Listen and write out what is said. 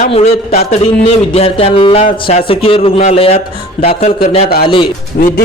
त्यामुळे तातडीने विद्यार्थ्यांना शासकीय रुग्णालयात दाखल करण्यात आले.